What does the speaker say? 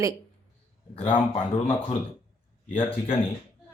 ग्राम पांढुर्णा खुर्द या ठिकाणी.